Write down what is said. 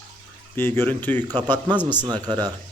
Bir görüntüyü kapatmaz mısın Akara?